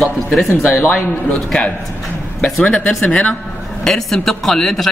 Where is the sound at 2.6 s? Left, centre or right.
Left.